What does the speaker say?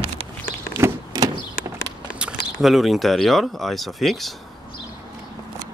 Velour interior, Isofix.